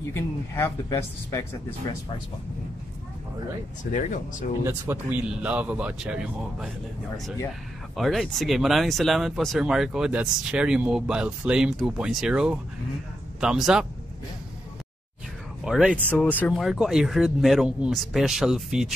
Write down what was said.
You can have the best specs at this best price point. Alright. So there you go. So And that's what we love about Cherry Mobile, eh, sir? Yeah. Alright, sige. Maraming salamat po, Sir Marco. That's Cherry Mobile Flame 2.0. Thumbs up! Alright, so Sir Marco, I heard merong kong special feature.